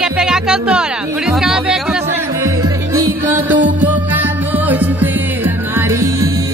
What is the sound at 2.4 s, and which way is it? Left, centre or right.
Music, right.